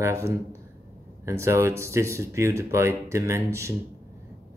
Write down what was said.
And so it's distributed by Dimension.